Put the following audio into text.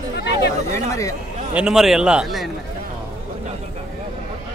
ಹೆಣ್ಣು ಮರಿ ಎಲ್ಲ.